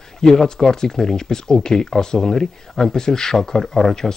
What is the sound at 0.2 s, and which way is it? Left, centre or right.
Speech, centre.